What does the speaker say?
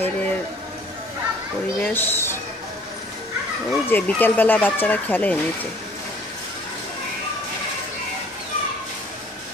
বাইরের পরিবেশ, ওই যে বিকালবেলা বাচ্চারা খেলে নিচে।